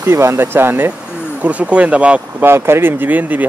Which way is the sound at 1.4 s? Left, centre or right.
Centre.